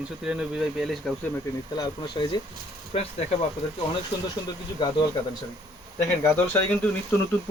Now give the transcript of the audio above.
393/42 Gausia market, নিচতলা, আলপনা sari. Friends, দেখাবো আপনাদেরকে অনেক সুন্দর সুন্দর কিছু গাদোয়াল কাতান শাড়ি। দেখেন, গাদোয়াল শাড়ি কিন্তু নিত্য নতুন।